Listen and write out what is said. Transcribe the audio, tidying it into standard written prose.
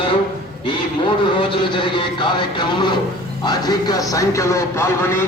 ఈ 3 రోజులు జరిగే కార్యక్రమంలో అధిక సంఖ్యలో పాల్గొని.